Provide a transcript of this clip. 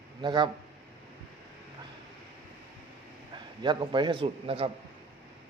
นะครับ ยัดลงไปให้สุดนะครับ